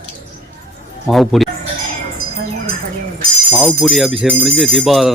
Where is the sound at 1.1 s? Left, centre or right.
Centre.